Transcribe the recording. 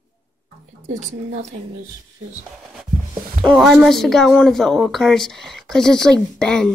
It's nothing. It's just. Oh, I must have got one of the old cards because it's like bent.